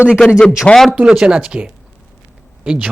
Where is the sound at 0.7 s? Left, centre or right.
Centre.